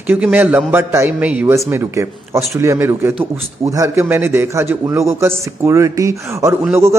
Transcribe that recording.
क्योंकि मैं लंबा टाइम में यूएस में रुके, ऑस्ट्रेलिया में रुके, तो उधर के मैंने देखा जो उन लोगों का सिक्योरिटी और उन लोगों का।